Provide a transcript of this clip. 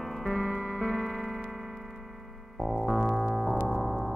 (no speech)